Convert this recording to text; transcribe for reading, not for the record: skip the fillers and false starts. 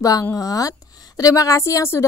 Banget. Terima kasih yang sudah